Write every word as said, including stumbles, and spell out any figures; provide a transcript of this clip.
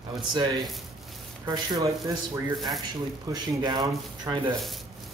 I would say pressure like this, where you're actually pushing down, trying to